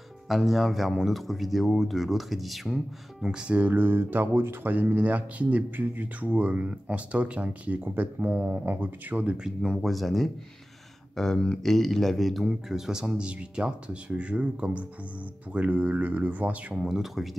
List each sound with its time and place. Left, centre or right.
0.3 s speech: centre
3.3 s a man's voice: centre
3.7 s speech: right
9.4 s a man's voice: centre; by 16.7 s right
16.7 s speech: centre